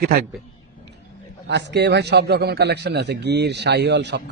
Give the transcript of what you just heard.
কি থাকবে? আজকে ভাই সব রকমের কালেকশন আছে, গির, শাহিওয়াল সব।